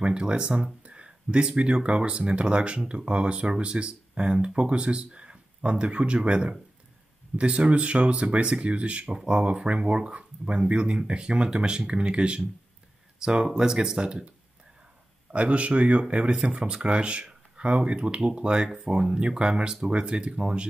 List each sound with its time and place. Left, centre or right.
0.0 s speech: right
15.3 s speech: right